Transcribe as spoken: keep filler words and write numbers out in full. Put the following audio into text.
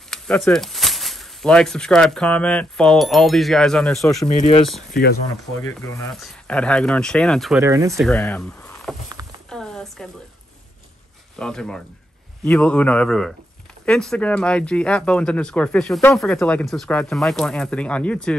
That's it. Like, subscribe, comment, follow all these guys on their social medias. If you guys want to plug it, go nuts. At Hagedorn Shane on Twitter and Instagram. Uh, Sky Blue. Dante Martin. Evil Uno everywhere. Instagram, I G, at Bowens underscore official. Don't forget to like and subscribe to Michael and Anthony on YouTube.